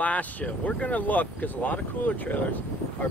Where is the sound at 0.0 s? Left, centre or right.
Left.